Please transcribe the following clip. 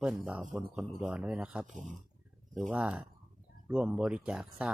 ปิ้ลบ่าวบนคนอุดรด้วยนะครับผม หรือว่า ร่วมบริจาคสร้าง